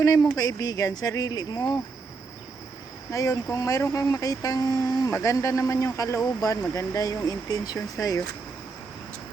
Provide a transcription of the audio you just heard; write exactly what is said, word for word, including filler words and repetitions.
Tunay mong kaibigan, sarili mo. Ngayon, kung mayroon kang makitang maganda naman yung kalooban, maganda yung intention sa'yo.